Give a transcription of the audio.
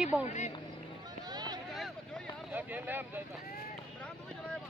Boundary.